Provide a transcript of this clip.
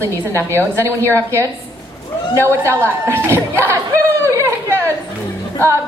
Niece and nephew. Does anyone here have kids? No, it's LA. Yes, woo, yeah, yes.